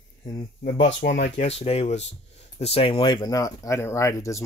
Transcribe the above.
And the bus one like yesterday was the same way, but not, I didn't ride it as